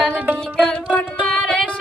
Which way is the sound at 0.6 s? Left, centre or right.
Left.